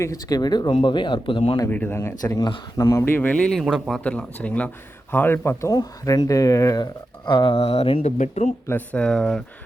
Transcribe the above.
BHK வீடு ரொம்பவே அற்புதமான வீடு தாங்க. சரிங்களா? நம்ம அப்படியே வெளியிலையும் கூட பார்த்துடலாம். சரிங்களா? ஹால் பார்த்தோம். ரெண்டு பெட்ரூம் ப்ளஸ்.